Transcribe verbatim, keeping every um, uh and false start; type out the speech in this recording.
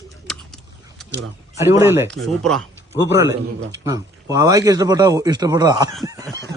അടിപൊളിയല്ലേ? സൂപ്പറാ. സൂപ്പറല്ലേ? ആ, പാവായിക്ക് ഇഷ്ടപ്പെട്ട ഇഷ്ടപ്പെട്ടാ.